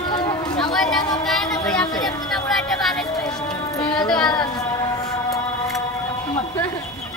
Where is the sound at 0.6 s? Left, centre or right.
Centre.